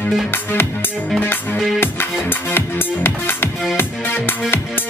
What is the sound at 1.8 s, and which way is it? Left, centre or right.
Music, left.